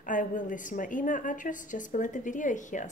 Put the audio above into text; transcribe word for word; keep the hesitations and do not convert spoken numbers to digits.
I will list my email address just below the video here.